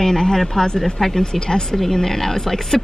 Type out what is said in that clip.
And I had a positive pregnancy test sitting in there and I was like,